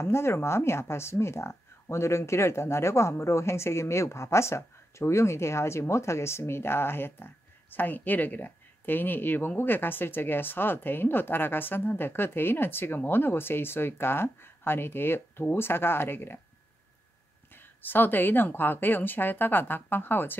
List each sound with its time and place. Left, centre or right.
0.0 s speech: left
17.6 s speech: left